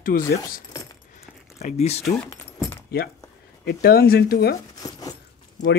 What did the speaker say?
Two zips like these two. Yeah, it turns into a, what do